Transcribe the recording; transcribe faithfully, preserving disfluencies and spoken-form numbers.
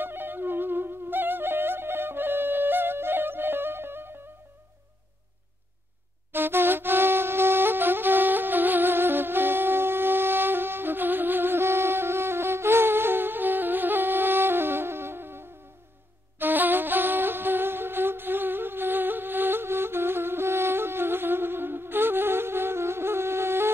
(no speech)